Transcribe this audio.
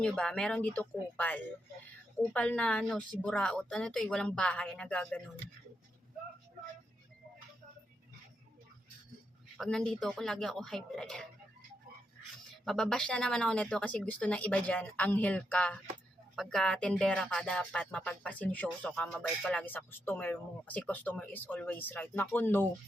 Nyo ba, meron dito kupal. Kupal na ano, si Buraot. Ano to eh, walang bahay, nagaganon. Pag nandito ako, lagi ako high blood. Mababash na naman ako nito kasi gusto ng iba dyan, anghel ka. Pagka tendera ka, dapat mapagpasensyoso ka, mabait ka lagi sa customer mo. Kasi customer is always right. Naku, no.